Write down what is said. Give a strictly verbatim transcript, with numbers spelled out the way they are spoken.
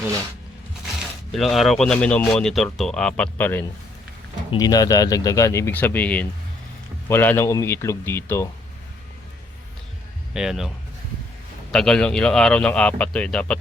Ano? Ilang araw ko na minomonitor to, apat pa rin. Hindi na dadagdagan. Ibig sabihin, wala nang umiitlog dito. Ayan o. Tagal ng ilang araw ng apat to eh. Dapat.